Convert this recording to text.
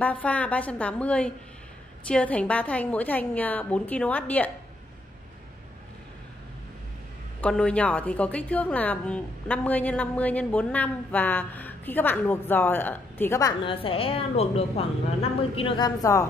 3 pha 380 chia thành 3 thanh, mỗi thanh 4 kW điện. Còn nồi nhỏ thì có kích thước là 50 x 50 x 45 và khi các bạn luộc giò thì các bạn sẽ luộc được khoảng 50 kg giò.